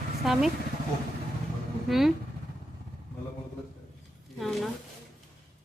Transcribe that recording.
స్వామి. అవునా?